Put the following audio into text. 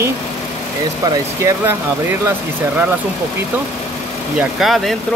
Es para izquierda, abrirlas y cerrarlas un poquito. Y acá adentro.